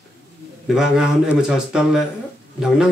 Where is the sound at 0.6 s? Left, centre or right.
Centre.